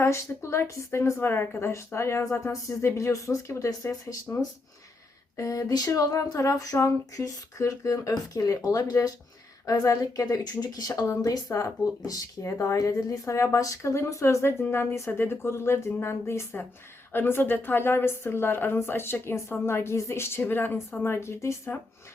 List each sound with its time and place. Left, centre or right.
0.0 s speech: left
2.4 s a woman's voice: left